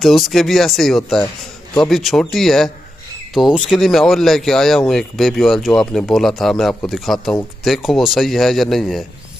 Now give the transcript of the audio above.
तो उसके भी ऐसे ही होता है। तो अभी छोटी है तो उसके लिए मैं ऑयल लेके आया हूँ, एक बेबी ऑयल जो आपने बोला था, मैं आपको दिखाता हूँ, देखो वो सही है या नहीं है।